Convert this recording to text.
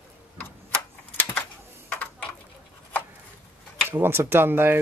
So once I've done